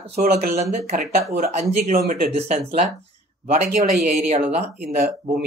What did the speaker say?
சூலக்கல்லேருந்து கரெக்டாக ஒரு 5 கிலோமீட்டர் டிஸ்டன்ஸில் வடக்கிவிளை ஏரியாவில் தான் இந்த பூமி.